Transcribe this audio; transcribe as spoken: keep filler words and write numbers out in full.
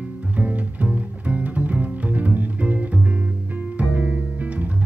(no speech)